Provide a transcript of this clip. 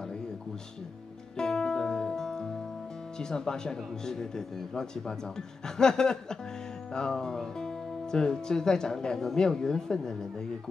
的一个故事。对，那个七上八下的故事。对对对对，乱七八糟。然后这在讲两个没有缘分的人的一个故。